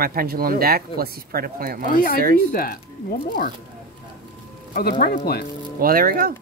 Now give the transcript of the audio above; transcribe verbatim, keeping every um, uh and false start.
My Pendulum deck plus these Predaplant monsters. Oh yeah, I need that. One more. Oh, the Predaplant. Well, there we go.